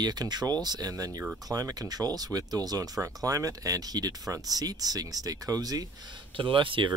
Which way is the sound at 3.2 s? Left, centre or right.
Right.